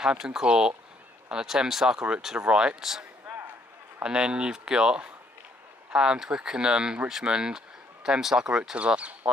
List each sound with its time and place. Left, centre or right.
0.2 s a man's voice: centre
2.8 s a man's voice: centre
8.7 s speech: right